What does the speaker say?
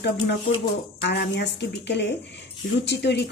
ভুনা করব। আর আমি আজকে বিকেলে লুচি তৈরি।